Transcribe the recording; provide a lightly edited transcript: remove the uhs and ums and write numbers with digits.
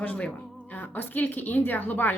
Важлива, оскільки Індія глобальна.